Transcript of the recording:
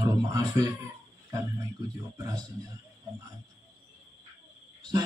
Romo Ave, kami mengikuti operasinya Om Anto. Saya